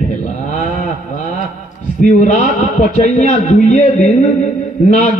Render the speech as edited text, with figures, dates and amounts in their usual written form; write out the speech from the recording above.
वाह वाह। शिवरात पचैया दुइये दिन ना।